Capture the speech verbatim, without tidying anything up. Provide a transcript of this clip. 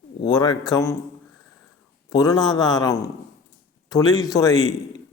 உறக்கம், பொருளாதாரம், தொழில்துறை.